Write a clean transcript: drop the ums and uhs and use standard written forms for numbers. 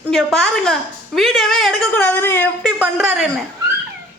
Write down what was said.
இங்க பாருங்க, வீடியோவே எடுக்கக்கூடாதுன்னு எப்படி பண்றாரு என்ன.